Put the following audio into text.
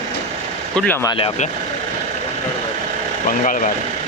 कुठला माल आहे आपला? बंगाळ बारा.